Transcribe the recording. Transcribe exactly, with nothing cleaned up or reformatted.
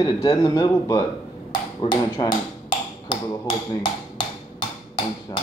Hit it dead in the middle, but we're gonna try and cover the whole thing one shot.